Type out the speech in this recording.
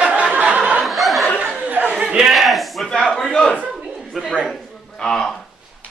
Yes! What's that? Where are you going? Lip ring. Ah.